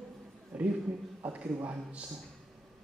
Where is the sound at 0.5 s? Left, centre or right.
Right.